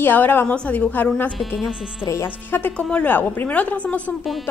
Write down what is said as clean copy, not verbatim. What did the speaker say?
Y ahora vamos a dibujar unas pequeñas estrellas. Fíjate cómo lo hago. Primero trazamos un punto